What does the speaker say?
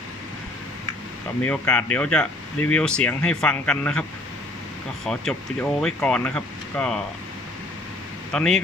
ก็มีโอกาสเดี๋ยวจะรีวิวเสียงให้ฟังกันนะครับ ก็ขอจบวิดีโอไว้ก่อนนะครับ ก็ ตอนนี้